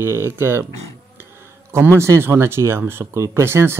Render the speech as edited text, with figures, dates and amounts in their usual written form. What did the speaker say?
एक common sense होना चाहिए हम सबको भी, पेशेंस।